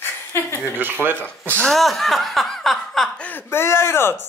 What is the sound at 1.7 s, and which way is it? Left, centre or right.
Speech, centre.